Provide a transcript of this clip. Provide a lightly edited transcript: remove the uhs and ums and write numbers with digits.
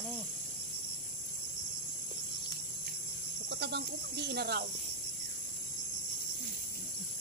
Katabang ko, di inaraw.